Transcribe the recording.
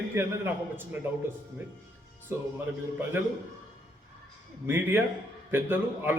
ఏంటి అనేది నాకు ఒక చిన్న డౌట్ వస్తుంది. సో మరి మీరు ప్రజలు, మీడియా, పెద్దలు.